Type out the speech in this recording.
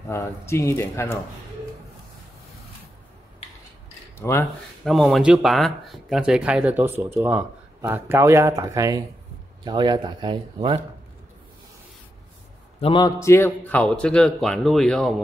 近一点看哦，好吗？那么我们就把刚才开的都锁住哈，把高压打开，高压打开，好吗？那么接好这个管路以后，我们。